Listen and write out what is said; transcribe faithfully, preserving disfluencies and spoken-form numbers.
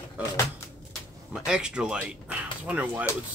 Uh, my extra light. I was wondering why it was.